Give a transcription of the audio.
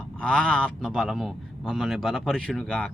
ఆ ఆత్మ బలము మమ్మల్ని బలపరుచునుగా.